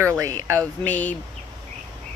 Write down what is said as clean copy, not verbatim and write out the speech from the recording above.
Literally, of me.